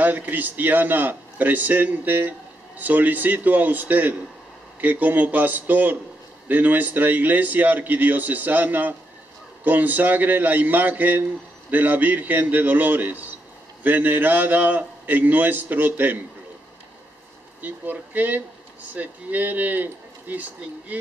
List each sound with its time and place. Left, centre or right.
0.0 s a man's voice: right
17.6 s a man's voice: right